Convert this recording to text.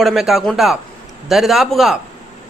కాకుండా దరిదాపుగా.